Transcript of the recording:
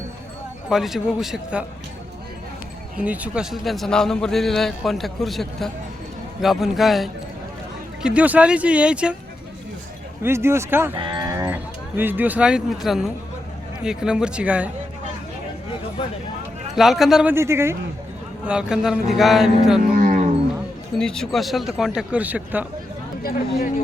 Quality बघू शकता. कुणी इच्छुक असेल, त्यांचा नाव नंबर दिलेला आहे, कॉन्टॅक्ट करू शकता. गाभण काय आहे? किती दिवस राहिलीची यायचे? 20 दिवस का? 20 दिवस राहिलीत मित्रांनो. एक नंबरची गाय आहे. लाल कंधारमध्ये येते काही? लाल कंधारमध्ये गाय आहे मित्रांनो. कुणी इच्छुक असेल तर कॉन्टॅक्ट करू शकता.